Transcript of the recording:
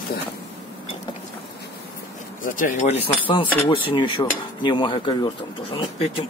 Затягивались на станции осенью еще пневмогайковертом тоже. Ну, этим